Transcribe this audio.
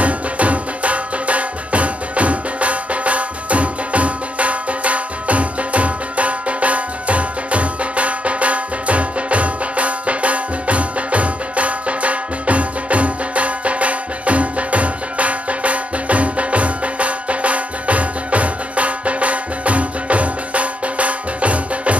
(no speech)